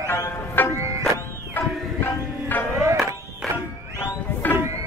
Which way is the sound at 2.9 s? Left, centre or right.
Right.